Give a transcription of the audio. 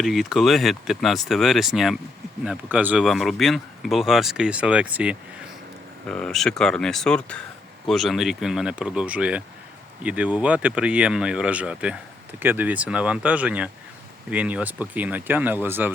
Привіт, колеги! 15 вересня. Показую вам рубін болгарської селекції. Шикарний сорт. Кожен рік він мене продовжує і дивувати приємно, і вражати. Таке, дивіться, навантаження. Він його спокійно тягне, лоза.